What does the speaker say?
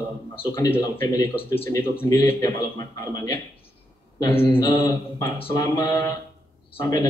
Masukkan di dalam family constitution itu sendiri ya Pak Lukman Harman ya. Nah, Pak, selama sampai